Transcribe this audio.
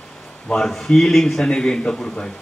వారి ఫీలింగ్స్ అనేవి ఏంటప్పుడు బయట.